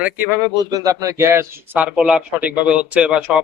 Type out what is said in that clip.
আপনারা কিভাবে বুঝবেন যে আপনার গ্যাস সার্কুলার সঠিকভাবে হচ্ছে বা সব?